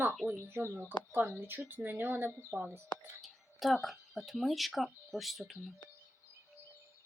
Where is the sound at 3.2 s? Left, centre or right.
Centre.